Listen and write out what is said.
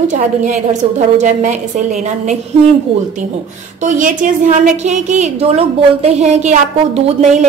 चाहे दुनिया इधर से उधर हो जाए, मैं इसे लेना नहीं भूलती हूँ। तो ये चीज़ ध्यान रखिए कि जो लोग बोलते हैं कि आपको दूध नहीं।